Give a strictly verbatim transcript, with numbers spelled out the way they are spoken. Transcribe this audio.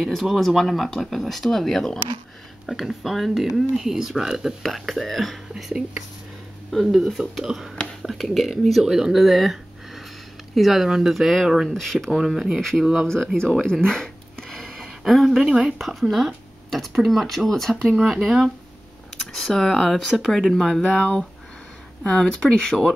As well as one of my plecos. I still have the other one. If I can find him, he's right at the back there, I think. Under the filter. If I can get him. He's always under there. He's either under there or in the ship ornament. He actually loves it. He's always in there. Um, but anyway, apart from that, that's pretty much all that's happening right now. So I've separated my Val. Um, it's pretty short.